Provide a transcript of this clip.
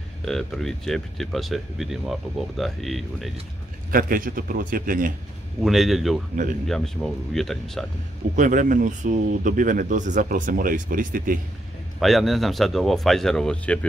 Prvi cijepiti, pa se vidimo ako Bog da i u nedjelju. Kad kreće to prvo cijepljenje? U nedjelju, ja mislim u jutarnjim satima. U kojem vremenu su dobivene doze zapravo se moraju iskoristiti? Pa ja ne znam sad ovo Pfizerovo cjepivo.